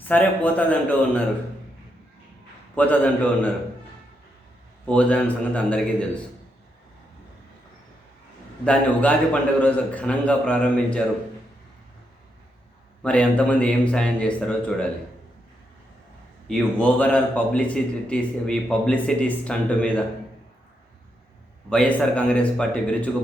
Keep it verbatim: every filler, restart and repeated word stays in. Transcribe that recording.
సరే, పోతుందంటూ ఉన్నారు, పోతుందంటూ ఉన్నారు. పోదాని సంగతి అందరికీ తెలుసు. దాన్ని ఉగాది పండుగ రోజు ఘనంగా ప్రారంభించారు. మరి ఎంతమంది ఏం సాయం చేస్తారో చూడాలి. ఈ ఓవరాల్ పబ్లిసిటీ ఈ పబ్లిసిటీ స్టంట్ మీద వైఎస్ఆర్ కాంగ్రెస్ పార్టీ విరుచుకు.